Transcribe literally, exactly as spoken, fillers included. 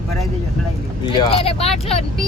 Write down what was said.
ભરાઈ દેજો, ચડાવી દેજો. લ્યો. અત્યારે બાટલો ને.